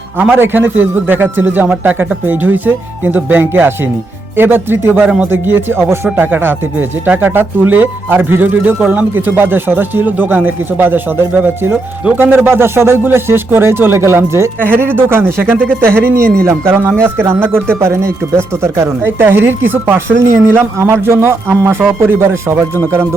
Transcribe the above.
আমার এখানে ফেসবুক দেখাচ্ছিল যে আমার টাকাটা পেড হয়েছে, কিন্তু ব্যাংকে আসেনি। এবার তৃতীয়বারের মতো গিয়েছি, অবশ্য টাকাটা হাতে পেয়েছি। টাকাটা তুলে আর ভিডিও টিডিও করলাম। কিছু বাজার সদাই ছিল, দোকানের কিছু বাজার সদাই ব্যাপার ছিল। দোকানের বাজার সদাইগুলো শেষ করে চলে গেলাম যে তেহারির দোকানে। সেখান থেকে তেহারি নিয়ে নিলাম, কারণ আমি আজকে রান্না করতে পারিনি একটু ব্যস্ততার কারণে। এই তেহারির কিছু পার্সেল নিয়ে নিলাম আমার জন্য, আম্মা সহ পরিবারের সবার জন্য, কারণ।